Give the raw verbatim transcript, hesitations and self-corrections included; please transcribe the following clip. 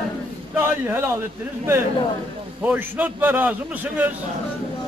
Daha iyi helal ettiniz mi? Hoşnut ve razı mısınız?